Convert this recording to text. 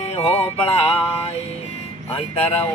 હોબળાય અંતર.